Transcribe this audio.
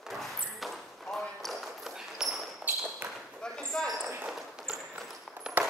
Back inside.